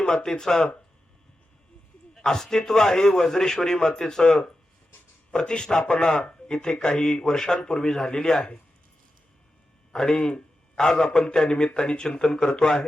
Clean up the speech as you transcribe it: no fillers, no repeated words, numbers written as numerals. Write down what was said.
मातेचा अस्तित्व आहे. वज्रेश्वरी मातेचं प्रतिष्ठापना इथे काही वर्षांपूर्वी झालेली आहे आणि आज आपण त्या निमित्ताने चिंतन करतो आहे.